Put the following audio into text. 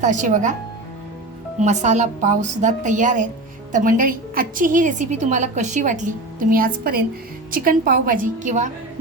असे बघा मसाला पावसुद्धा तयार आहेत. तर मंडळी, आजची ही रेसिपी तुम्हाला कशी वाटली? तुम्ही आजपर्यंत चिकन पावभाजी किंवा